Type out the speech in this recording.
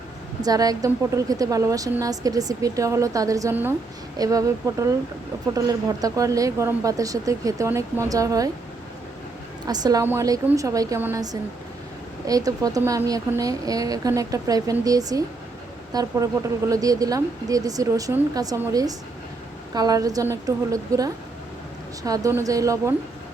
যারা একদম পটল খেতে ভালোবাসেন না, আজকের রেসিপিটা হলো তাদের জন্য। এভাবে পটলের ভর্তা করলে গরম ভাতের সাথে খেতে অনেক মজা হয়। আসসালামু আলাইকুম, সবাই কেমন আছেন? এই তো প্রথমে আমি এখানে একটা ফ্রাই প্যান দিয়েছি, তারপরে পটলগুলো দিয়ে দিলাম। দিয়ে দিয়েছি রসুন, কাঁচামরিচ, কালারের জন্য একটু হলুদ গুঁড়া, স্বাদ অনুযায়ী লবণ।